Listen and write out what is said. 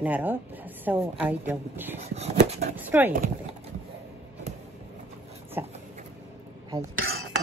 That up so I don't destroy anything. So I